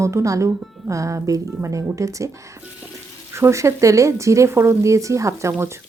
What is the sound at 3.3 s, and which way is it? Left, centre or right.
Speech, right.